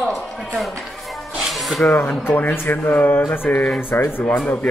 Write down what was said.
这个很多年前的那些小孩子玩的。